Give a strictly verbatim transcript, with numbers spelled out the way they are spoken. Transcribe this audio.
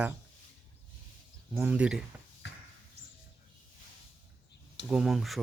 মন্দিরে গোমাংস।